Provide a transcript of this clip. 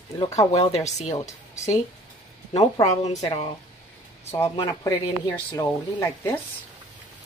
Look how well they're sealed. See? No problems at all. So I'm going to put it in here slowly like this.